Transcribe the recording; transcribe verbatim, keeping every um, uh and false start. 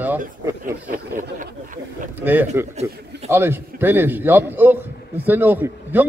Ja. Nee, ehrlich, bin ich. Ihr habt auch, es sind auch junge.